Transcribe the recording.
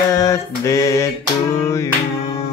Birthday to you.